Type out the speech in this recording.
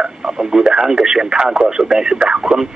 Guud ahaan gashay imtixaanka waa 33,000.